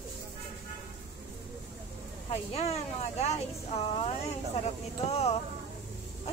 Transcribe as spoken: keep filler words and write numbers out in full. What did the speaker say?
Ayan mga guys. Ay, sarap nito.